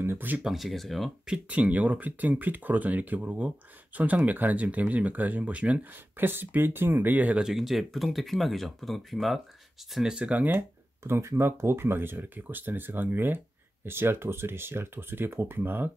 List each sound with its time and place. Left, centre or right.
0.0 s speech: right
0.4 s speech: centre
1.2 s speech: centre
6.1 s speech: right
7.4 s speech: centre
9.9 s speech: centre
11.1 s speech: right